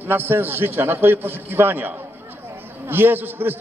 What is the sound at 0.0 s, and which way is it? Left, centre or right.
A man's voice, right.